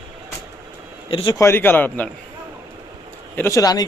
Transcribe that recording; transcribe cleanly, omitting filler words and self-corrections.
এটা হচ্ছে খয়েরি কালার আপনার, এটা হচ্ছে রানী।